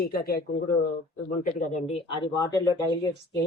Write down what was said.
కుంకుడు ఉంటుంది కదండి, అది వాటర్లో డైల్యూట్.